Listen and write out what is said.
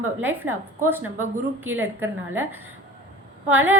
லைஃப்பில் அஃப்கோர்ஸ் நம்ம குரு கீழே இருக்கிறனால பல.